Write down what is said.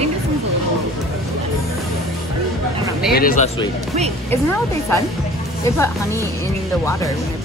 Think this one's a little. I don't know. Maybe It is less sweet. Wait, isn't that what they said? They put honey in the water.